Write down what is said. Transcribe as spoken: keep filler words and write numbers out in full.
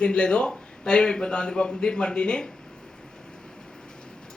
తినలేదు, టైం అయిపోతుంది. పాపం దీపం తిని.